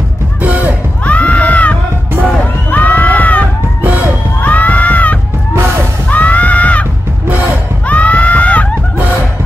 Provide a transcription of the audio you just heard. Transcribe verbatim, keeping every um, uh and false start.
ไม่ ไม่ ไม่ ไม่ ไม่